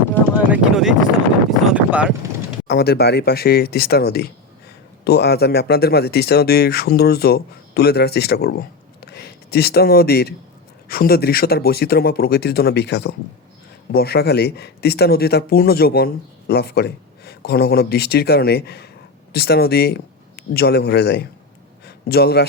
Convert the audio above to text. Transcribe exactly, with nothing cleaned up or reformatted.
এটা কি নদী? তিস্তা নদী, তিস্তা নদীর পাড়। আমাদের বাড়ির পাশে তিস্তা নদী। তো আজ আমি আপনাদের মাঝে তিস্তা নদীর সৌন্দর্য তুলে ধরার চেষ্টা করব। তিস্তা নদীর সুন্দর দৃশ্য তার বৈচিত্র্যময় প্রকৃতির জন্য বিখ্যাত। বর্ষাকালে তিস্তা নদী তার পূর্ণ যৌবন লাভ করে। ঘন ঘন বৃষ্টির কারণে তিস্তা নদী জলে ভরে যায়। জল।